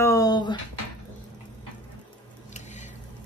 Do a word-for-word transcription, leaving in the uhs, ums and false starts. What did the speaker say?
Stove.